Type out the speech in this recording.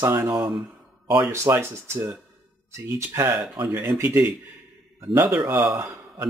Assign all your slices to each pad on your MPD. Another